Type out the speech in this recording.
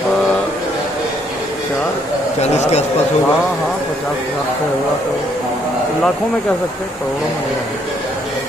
40 के आसपास होगा। हाँ, 50 लाख से हुआ तो लाखों में कह सकते हैं, करोड़ों में नहीं।